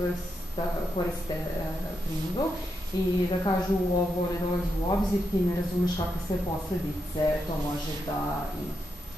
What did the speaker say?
Da koriste prinudu i da kažu: ovo ne dolazi u obzir, ti ne razumeš kakve sve posledice to može da ima.